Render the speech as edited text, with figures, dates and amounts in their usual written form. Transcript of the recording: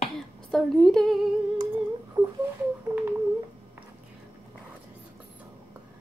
Start eating. Oh, this looks so good.